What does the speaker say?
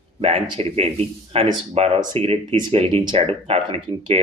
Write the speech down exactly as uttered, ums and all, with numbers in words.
Bank చెడిపోయింది అని Subbarao cigarette తీసి వెలిగించాడు. అతనికి ఇంకే.